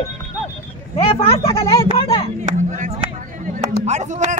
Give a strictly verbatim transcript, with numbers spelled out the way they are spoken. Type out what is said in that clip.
ಲೇ ಫಾಸ್ಟ್ ಆಗಲೇ ಥರ್ಡ್. ಆಡು ಸೂಪರ್.